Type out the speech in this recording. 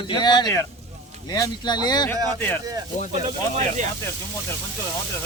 71. લે મિતલા લે. 71, 72, 73, 74, 75, 74.